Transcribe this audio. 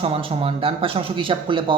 সমান সমান ডান পাশ অংশ হিসাব করলে পাওয়া।